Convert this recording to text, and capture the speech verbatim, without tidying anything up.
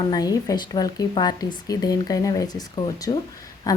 ఉన్నాయి. ఫెస్టివల్కి, పార్టీస్కి, దేనికైనా వేసేసుకోవచ్చు.